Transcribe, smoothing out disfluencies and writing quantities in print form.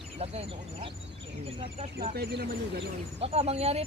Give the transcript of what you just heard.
Lagay doon lahat. Yung pwede naman yung gano'n. Baka mangyari.